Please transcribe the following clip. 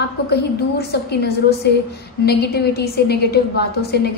आपको कहीं दूर सबकी नज़रों से, नेगेटिविटी से, नेगेटिव बातों से,